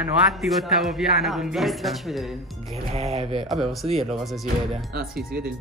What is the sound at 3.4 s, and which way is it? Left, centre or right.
Speech, centre.